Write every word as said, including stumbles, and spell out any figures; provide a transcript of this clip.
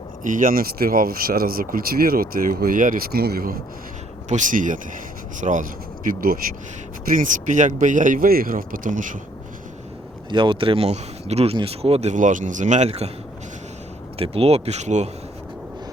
І я не встигав ще раз закультивувати його, і я ризикнув його посіяти зразу під дощ. В принципі, якби я і виграв, тому що я отримав дружні сходи, влажна земелька, тепло пішло.